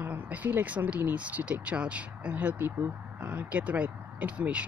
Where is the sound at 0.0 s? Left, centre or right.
Right.